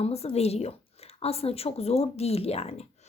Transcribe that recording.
Veriyor. Aslında çok zor değil yani.